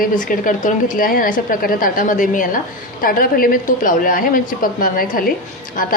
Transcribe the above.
Biscuit cut करून घेतले आहे आणि अशा प्रकारच्या ताटामध्ये मी याला ताटाला पहिले मी तूप लावले आहे, म्हणजे चिपकणार नाही खाली. आता.